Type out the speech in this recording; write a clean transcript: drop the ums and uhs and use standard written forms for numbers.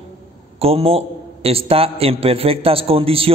Como está en perfectas condiciones.